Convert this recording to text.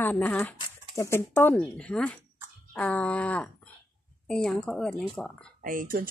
นะคะ จะเป็นต้นฮะ ไอ้หยังเขาเอิ้นหยังเกาะ ไอ้ชวน